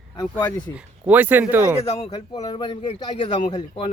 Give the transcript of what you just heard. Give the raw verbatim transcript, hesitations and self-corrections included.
আমি কয়া দিছি। কইছেন তো। আগে যাবো খালি পলার বাড়ি, একটু আগে যাবো খালি।